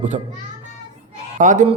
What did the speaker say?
അത്ഭുതം. ആദ്യം.